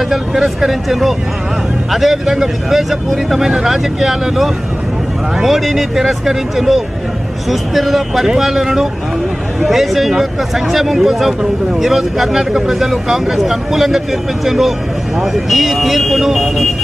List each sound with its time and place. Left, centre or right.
0.1 s speech: centre